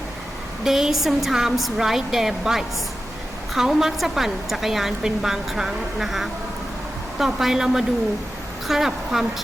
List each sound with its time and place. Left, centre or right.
0.6 s a woman's voice: centre